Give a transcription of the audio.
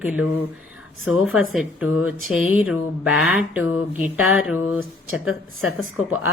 Sofa set, chair, bat, guitar, stethoscope.